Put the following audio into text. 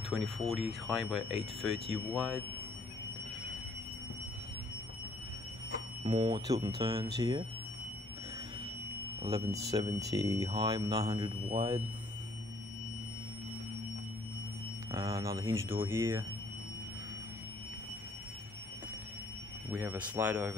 2040 high by 830 wide. More tilt and turns here. 1170 high, 900 wide. Another hinge door here. We have a slider over